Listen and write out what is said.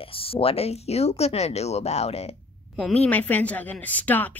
this. What are you gonna do about it? Well, me and my friends are gonna stop